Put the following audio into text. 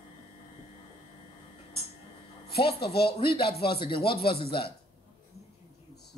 First of all, read that verse again. What verse is that?